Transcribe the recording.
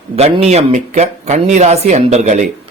கண்ணியம் மிக்க கன்னிராசி அன்பர்களே,